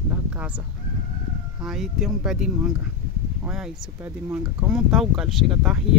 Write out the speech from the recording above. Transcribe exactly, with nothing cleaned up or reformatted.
Da casa. Aí tem um pé de manga. Olha isso, o pé de manga. Como tá o galho, chega a tá.